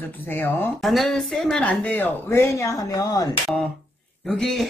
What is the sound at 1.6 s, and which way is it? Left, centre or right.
Speech, left.